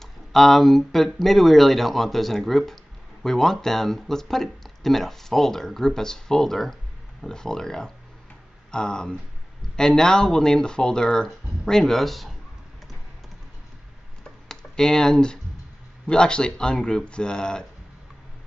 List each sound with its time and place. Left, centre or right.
0.0 s speech: centre
14.5 s speech: centre